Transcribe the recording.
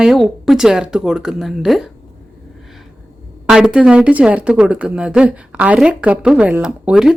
ഉപ്പ് ചേർത്ത് കൊടുക്കുന്നുണ്ട്. അടുത്തതായിട്ട് ചേർത്ത് കൊടുക്കുന്നത് 1/2 കപ്പ് വെള്ളം. ഒരു